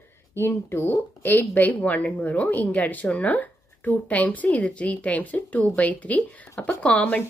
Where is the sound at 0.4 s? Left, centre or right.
Left.